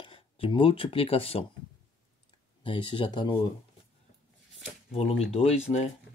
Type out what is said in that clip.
De multiplicação. Esse já está no volume 2, né?